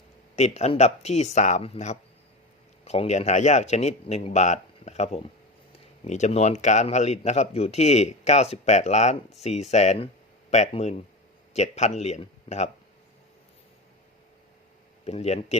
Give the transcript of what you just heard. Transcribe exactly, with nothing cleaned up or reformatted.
ติดอันดับที่ สาม นะครับ ของเหรียญหายากชนิด หนึ่ง บาทนะครับผม มีจำนวนการผลิตนะครับอยู่ที่ เก้าสิบแปดล้านสี่แสนแปดหมื่นเจ็ดพัน เหรียญนะครับ เป็นเหรียญติด